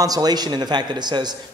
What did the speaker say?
Consolation in the fact that it says